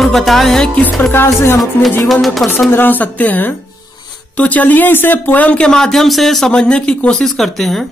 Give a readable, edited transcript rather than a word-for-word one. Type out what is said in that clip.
बताए हैं किस प्रकार से हम अपने जीवन में प्रसन्न रह सकते हैं। तो चलिए इसे पोएम के माध्यम से समझने की कोशिश करते हैं।